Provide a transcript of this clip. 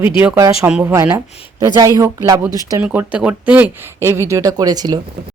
Video করা সম্ভব হয় না। তো যাই হোক, লাবু দুষ্টামি করতে করতে এই ভিডিওটা করেছিল।